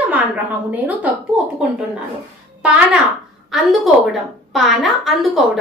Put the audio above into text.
మాన్ రహా హూం, నేను తప్పు ఒప్పుకుంటున్నాను. పానా అందుకోవడం, పానా అందుకోవడం.